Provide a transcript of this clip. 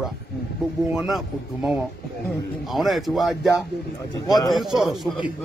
Gbogbo wọn náà kò dùn mọ́ wọn. Àwọn náà ti wá já, wọ́n ti ń sọ̀rọ̀ sókè.